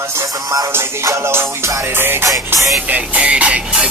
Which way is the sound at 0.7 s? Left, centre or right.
Right.